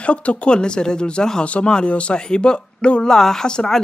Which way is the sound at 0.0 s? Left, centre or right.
Left.